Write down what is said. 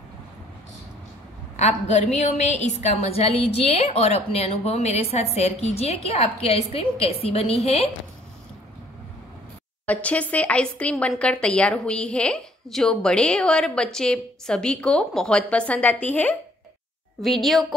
आप गर्मियों में इसका मज़ा लीजिए और अपने अनुभव मेरे साथ शेयर कीजिए कि आपकी आइसक्रीम कैसी बनी है। अच्छे से आइसक्रीम बनकर तैयार हुई है, जो बड़े और बच्चे सभी को बहुत पसंद आती है। वीडियो को।